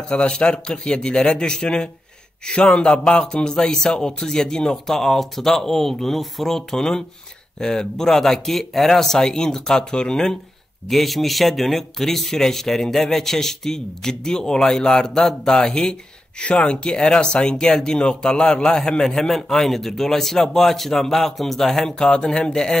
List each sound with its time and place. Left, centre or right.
0.1 s speech: left
10.9 s speech: centre
19.0 s speech: centre